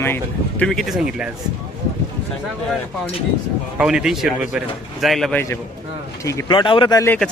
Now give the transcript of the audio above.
माहिती. तुम्ही किती सांगितले आज? 275 रुपयेपर्यंत जायला पाहिजे भाऊ. ठीक आहे. प्लॉट आवरत आले का?